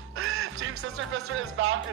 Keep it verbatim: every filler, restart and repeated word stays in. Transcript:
Team Sister Fister is back.